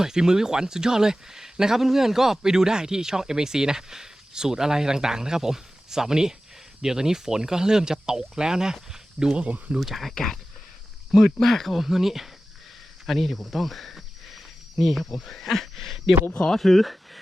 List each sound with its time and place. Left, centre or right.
0.0 s speech: centre
9.8 s speech: centre
10.2 s speech: centre
11.8 s speech: centre